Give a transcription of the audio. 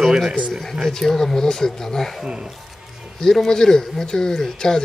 を得ないですね。で、中央が戻すんだな。 Yellow module charge。